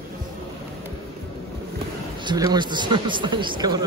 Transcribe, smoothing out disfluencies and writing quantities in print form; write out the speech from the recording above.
Ты, бля, может, ты встанешь с ковра?